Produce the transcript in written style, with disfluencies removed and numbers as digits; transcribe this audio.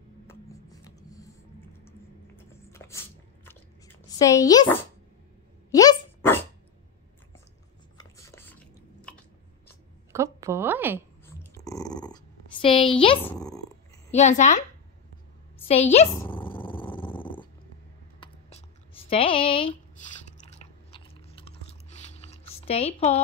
Say yes. Yes. Good boy. Say yes. You want some? Say yes. Stay. Stay, Paul.